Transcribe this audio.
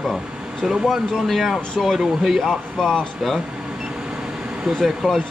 So the ones on the outside will heat up faster because they're closer.